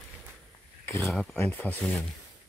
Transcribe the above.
Grabeinfassungen.